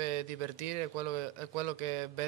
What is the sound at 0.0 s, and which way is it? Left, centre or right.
A man's voice, right.